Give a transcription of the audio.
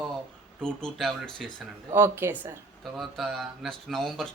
2 2 tablets చేశానండి. Okay sir. తర్వాత next November.